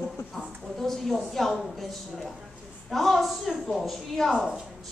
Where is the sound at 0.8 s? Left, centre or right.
Centre.